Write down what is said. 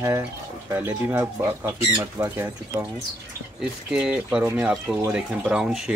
है, पहले भी मैं काफ़ी मरतबा कह चुका हूँ। इसके परों में आपको वो देखें ब्राउन शेड।